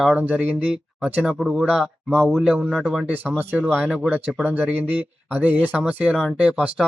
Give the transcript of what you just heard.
రావడం జరిగింది. వచ్చినప్పుడు కూడా మా ఊళ్ళో ఉన్నటువంటి సమస్యలు ఆయన కూడా చెప్పడం జరిగింది. అదే ఏ సమస్యలు అంటే ఫస్ట్.